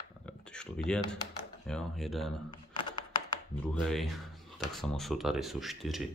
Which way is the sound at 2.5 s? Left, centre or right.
Centre.